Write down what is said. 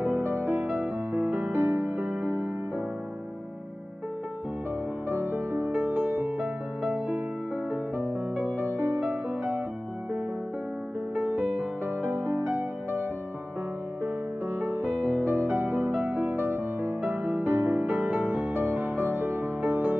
(no speech)